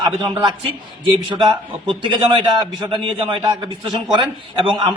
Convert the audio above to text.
আবেদন আমরা রাখছি যে এই বিষয়টা প্রত্যেকে যেন এটা বিষয়টা নিয়ে যেন এটা একটা বিশ্লেষণ করেন এবং আমরা।